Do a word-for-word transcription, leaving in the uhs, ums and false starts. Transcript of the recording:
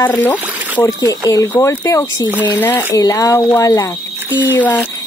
Porque el golpe oxigena el agua, la activa.